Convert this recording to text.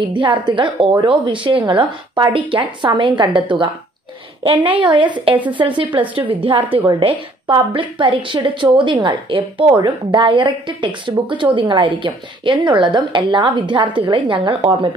വിദ്യാർത്ഥികൾ ഓരോ വിഷയങ്ങളും പഠിക്കാൻ സമയം കണ്ടെത്തുക. NIOS SSLC +2 വിദ്യാർത്ഥികളുടെ പബ്ലിക് പരീക്ഷയുടെ ചോദ്യങ്ങൾ എപ്പോഴും direct text book ചോദ്യങ്ങളായിരിക്കും എന്നുള്ളതും എല്ലാ വിദ്യാർത്ഥികളെയും ഞങ്ങൾ ഓർമ്മിപ്പിക്കുന്നു.